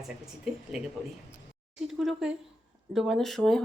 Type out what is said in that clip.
কাচাকুচিতে লেগে পড়ি। সিটগুলোকে ডোবানোর সময়।